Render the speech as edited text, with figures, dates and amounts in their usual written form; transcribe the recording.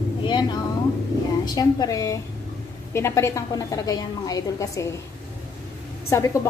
Ayan oh. Ayan. Syempre, pinapalitan ko na talaga yan mga idol kasi sabi ko.